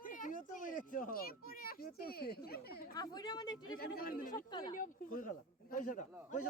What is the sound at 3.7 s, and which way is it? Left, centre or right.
Speech, left.